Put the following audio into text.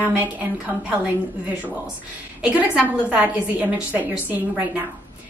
And compelling visuals. A good example of that is the image that you're seeing right now.